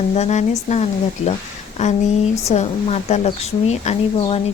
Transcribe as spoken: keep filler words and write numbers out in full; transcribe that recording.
चंदनाने स्नान घातलं आणि स माता लक्ष्मी आणि भवानी.